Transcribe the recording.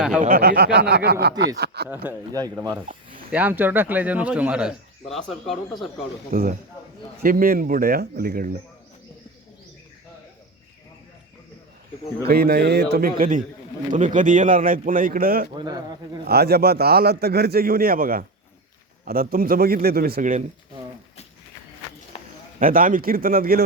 हो, हेच करणार गडबड तेच. या इकडे महाराज. ते आमच्यावर ढकलायचं नुसतं महाराज. बरं, असं काढू तसं काढू. तुझं हे मेन बोर्ड आहे हा अलीकडलं. काही नाही, तुम्ही कधी येणार नाहीत पुन्हा इकडं अजिबात. आलात तर घरचे घेऊन या बघा. आता तुमचं बघितलंय तुम्ही सगळ्यांनी, नाही तर आम्ही कीर्तनात गेलो.